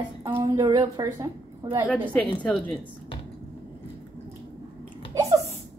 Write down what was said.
The real person. Like I just said intelligence. It's a.